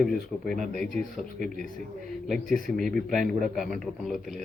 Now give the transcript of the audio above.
చేసుకోకపోయినా దయచేసి సబ్స్క్రైబ్ చేసి, లైక్ చేసి, మీ అభిప్రాయాన్ని కూడా కామెంట్ రూపంలో తెలియజేయండి.